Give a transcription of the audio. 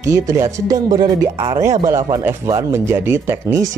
Terlihat sedang berada di area balapan F1 menjadi teknisi.